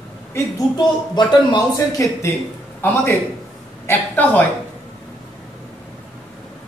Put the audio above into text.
এই দুটো বাটন মাউসের ক্ষেত্রে আমাদের একটা হয়।